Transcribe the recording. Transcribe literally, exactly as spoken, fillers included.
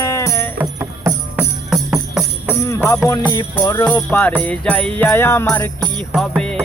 ভাবনি পর পারে যাইয়া আমার কি হবে।